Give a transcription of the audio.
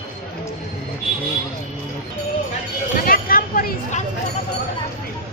এক কাম করিস।